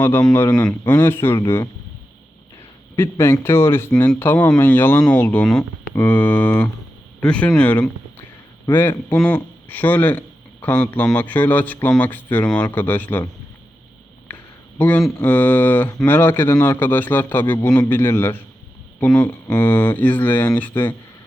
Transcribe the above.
Adamlarının öne sürdüğü Big Bang teorisinin tamamen yalan olduğunu düşünüyorum. Ve bunu şöyle kanıtlamak, şöyle açıklamak istiyorum arkadaşlar. Bugün merak eden arkadaşlar tabi bunu bilirler. Bunu izleyen işte.